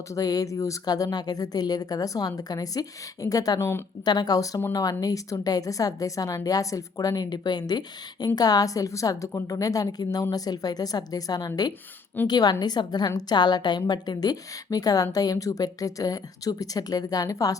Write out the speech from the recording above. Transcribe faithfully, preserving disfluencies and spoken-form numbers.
అవుతుందో ఏది యూజ్ కాదో నాకైతే తెలియదు కదా. సో అందుకనేసి ఇంకా తను తనకు అవసరం ఉన్నవన్నీ ఇస్తుంటే అయితే సర్దేశానండి. ఆ సెల్ఫ్ కూడా నిండిపోయింది. ఇంకా ఆ సెల్ఫ్ సర్దుకుంటూనే దాని కింద ఉన్న సెల్ఫ్ అయితే సర్దేశానండి. ఇంక ఇవన్నీ సర్దడానికి చాలా టైం పట్టింది. మీకు అదంతా ఏం చూపెట్టే చూపించట్లేదు కానీ ఫాస్ట్.